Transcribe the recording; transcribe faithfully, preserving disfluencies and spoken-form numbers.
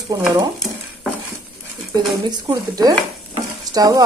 Spoon வரும். இப்போ இதை மிக்ஸ் கொடுத்துட்டு ஸ்டவ்.